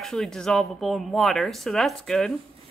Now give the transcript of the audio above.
Actually dissolvable in water, so that's good.